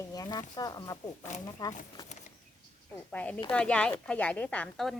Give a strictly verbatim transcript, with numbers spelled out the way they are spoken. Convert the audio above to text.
อย่างเงี้ยนะก็เอามาปลูกไว้นะคะ ปลูกไปอันนี้ก็ย้ายขยายได้สามต้น